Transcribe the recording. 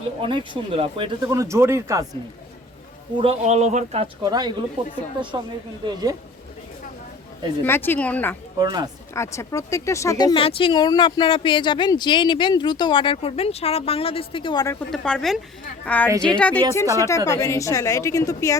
অনেক সুন্দর আপু, এটাতে কোনো জরির কাজ নেই, পুরো অল ওভার কাজ করা। এগুলো প্রত্যেকটার সঙ্গে কিন্তু এই যে ম্যাচিং ওড়না। ওড়না আছে। আচ্ছা, প্রত্যেকটার সাথে ম্যাচিং ওড়না আপনারা পেয়ে যাবেন। যে নেবেন দ্রুত অর্ডার করবেন, সারা বাংলাদেশ থেকে অর্ডার করতে পারবেন। আর এই যে পেঁয়াজ যেটা দেখছেন সেটা পাবেন কালারটা দেখেন। ইনশাআল্লাহ। এটা কিন্তু পেঁয়াজ।